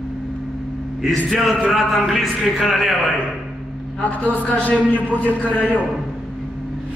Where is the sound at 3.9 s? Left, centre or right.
Left.